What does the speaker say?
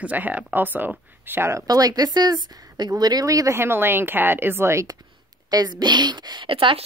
I have also, shout out. But like this is like literally the Himalayan cat is like as big. It's actually